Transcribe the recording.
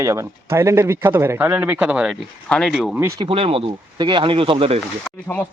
যাবেন। থাইল্যান্ডের বিখ্যাত ভ্যারাইটি। থাইল্যান্ডের বিখ্যাত ভ্যারাইটি হানিডিউ, মিষ্টি ফুলের মধু থেকে হানিডিউ শব্দটা এসেছে। সমস্ত।